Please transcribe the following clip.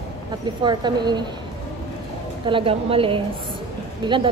At before kami talagang umalis, bilang daw.